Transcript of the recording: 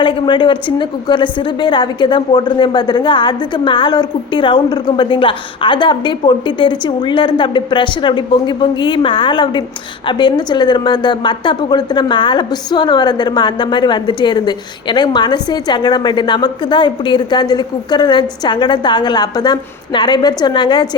நாளைக்கு முன்னாடி ஒரு சின்ன குக்கரில் சிறுபேர் அவிக்க தான் போட்டிருந்தேன் பார்த்துருங்க. அதுக்கு மேலே ஒரு குட்டி ரவுண்ட் இருக்கும் பார்த்தீங்களா, அதை அப்படியே பொட்டி தெரிச்சு உள்ளேருந்து அப்படியே ப்ரெஷர் அப்படியே பொங்கி பொங்கி மேலே அப்படி அப்படி என்ன சொல்லுது, நம்ம அந்த மத்தாப்பு கொளுத்துனா மேலே புஸ்வானம் வர தெரியுமா, அந்த மாதிரி வந்துட்டே இருந்து எனக்கு மனசே சங்கடமாயிட்டு, நமக்கு தான் இப்படி இருக்கான்னு சொல்லி குக்கரை நினச்சி சங்கடம் தாங்கலை. அப்போ தான் நிறைய பேர் சொன்னாங்க,